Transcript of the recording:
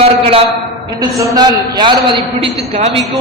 பார்க்கலாம் என்று சொன்னால் யாரும் அதை பிடித்து காமிக்கவும்.